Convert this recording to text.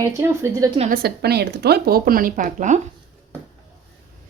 ஆயிடுச்சு. நம்ம ஃப்ரிட்ஜில் வச்சு நல்லா செட் பண்ணி எடுத்துட்டோம். இப்போ ஓப்பன் பண்ணி பார்க்கலாம்.